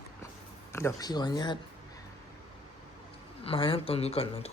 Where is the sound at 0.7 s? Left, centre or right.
Centre.